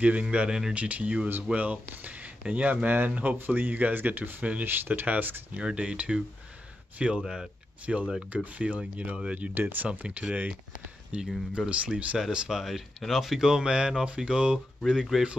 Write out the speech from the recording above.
Giving that energy to you as well. And yeah, man, hopefully you guys get to finish the tasks in your day too. Feel that good feeling, you know, that you did something today. You can go to sleep satisfied. And off we go, man, off we go. Really grateful.